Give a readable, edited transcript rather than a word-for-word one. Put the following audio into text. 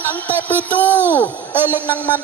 Ente pitu. Eling nang.